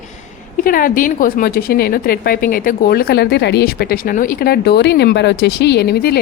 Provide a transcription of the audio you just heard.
ఇక్కడ దీనికోసం వచ్చేసి నేను థ్రెడ్ పైపింగ్ అయితే గోల్డ్ కలర్ది రెడీ చేసి పెట్టేసినాను. ఇక్కడ డోరీ నెంబర్ వచ్చేసి 8.